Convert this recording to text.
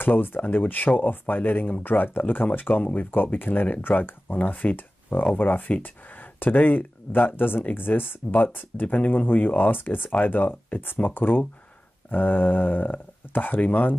clothes, and they would show off by letting them drag. That look how much garment we've got, we can let it drag on our feet, over our feet. Today that doesn't exist, but depending on who you ask, it's either it's makruh, tahriman,